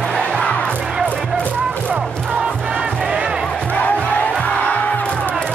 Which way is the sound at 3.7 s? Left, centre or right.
Left.